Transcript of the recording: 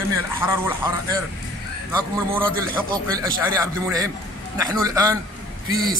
جميع الأحرار والحرائر، معكم المناضل الحقوقي الأشعري عبد المنعم. نحن الآن في